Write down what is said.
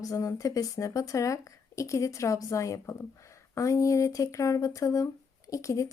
Trabzanın tepesine batarak ikili trabzan yapalım. Aynı yere tekrar batalım. İkili.